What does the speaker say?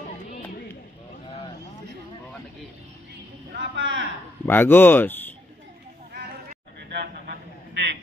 Bagus.